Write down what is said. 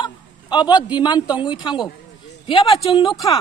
obo demand tongwi thango. Phiyaba chwng nukha.